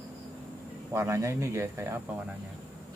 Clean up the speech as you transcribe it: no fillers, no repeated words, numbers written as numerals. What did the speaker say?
Warnanya ini guys, kayak apa warnanya?